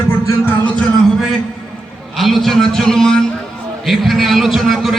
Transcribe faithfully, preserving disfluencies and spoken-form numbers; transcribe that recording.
পর্যন্ত আলোচনা হবে, আলোচনা চলমান। এখানে আলোচনা করে।